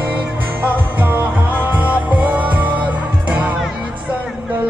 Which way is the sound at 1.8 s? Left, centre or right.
Centre.